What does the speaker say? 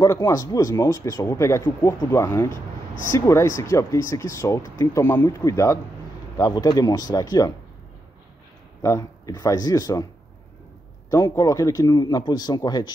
Agora com as duas mãos, pessoal, vou pegar aqui o corpo do arranque, segurar isso aqui, ó, porque isso aqui solta, tem que tomar muito cuidado, tá? Vou até demonstrar aqui, ó. Tá? Ele faz isso, ó. Então, coloquei ele aqui na posição corretinha.